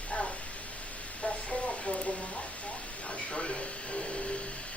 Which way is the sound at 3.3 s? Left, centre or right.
Left.